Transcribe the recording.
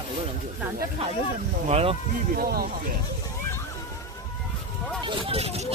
難得排咗咁耐。咪係咯。